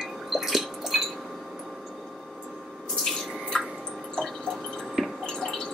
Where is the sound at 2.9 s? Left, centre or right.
Centre.